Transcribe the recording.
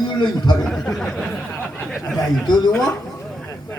લઈને ફરે. એટલે એ તો જુઓ.